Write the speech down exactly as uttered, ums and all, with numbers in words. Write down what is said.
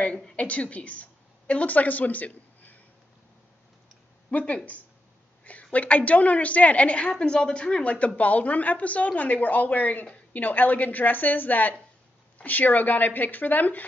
A two-piece. It looks like a swimsuit. With boots. Like, I don't understand. And it happens all the time. Like, the ballroom episode when they were all wearing, you know, elegant dresses that Shirogane picked for them.